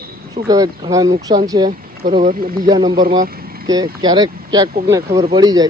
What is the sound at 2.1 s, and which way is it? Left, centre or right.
Speech, right.